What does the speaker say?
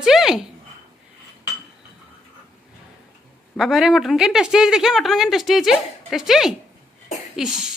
ବାବା ରେ, ମଟନ କେମିତି ଟେଷ୍ଟି ହେଇଛି ଦେଖିବା। ମଟନ କେମିତି ଟେଷ୍ଟି ହେଇଛି? ଟେଷ୍ଟି। ଇସ୍।